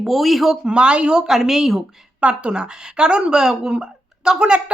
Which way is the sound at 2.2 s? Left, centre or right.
Centre.